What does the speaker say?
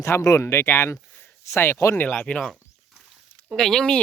ทำรุ่นโดยการใส่คนนี่ล่ะพี่น้อง มันก็ยังมี